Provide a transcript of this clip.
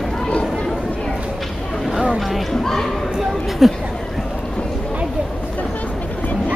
Oh my.